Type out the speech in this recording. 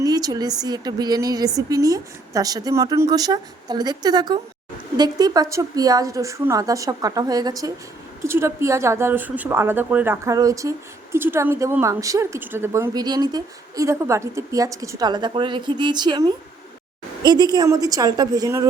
নিয়ে চলে এসেছি একটা বিরিয়ানির রেসিপি নিয়ে, তার সাথে মটন কষা। তাহলে দেখতে থাকো। দেখতেই পাচ্ছ পেঁয়াজ, রসুন, আদা সব কাটা হয়ে গেছে। কিছুটা পেঁয়াজ, আদা, রসুন সব আলাদা করে রাখা রয়েছে। কিছুটা আমি দেবো মাংসে আর কিছুটা দেবো আমি বিরিয়ানিতে। এই দেখো বাটিতে পেঁয়াজ কিছুটা আলাদা করে রেখে দিয়েছি আমি। এদিকে আমাদের চালটা ভেজানো।